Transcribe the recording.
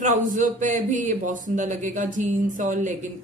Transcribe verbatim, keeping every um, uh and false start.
Trouser पे भी ये बहुत सुंदर लगेगा, जीन्स और लेगिंग।